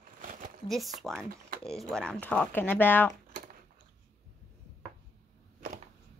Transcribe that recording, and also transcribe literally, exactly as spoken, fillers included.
This one is what I'm talking about.